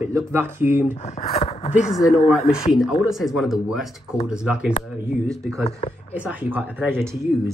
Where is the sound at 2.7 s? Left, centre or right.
Centre.